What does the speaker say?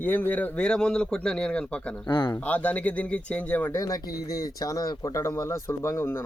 ఏం వేరే వేరే మందులు కొట్టినా నేను కానీ పక్కన ఆ దానికి దీనికి చేంజ్ చేయమంటే నాకు ఇది చాలా కొట్టడం వల్ల సులభంగా ఉంది.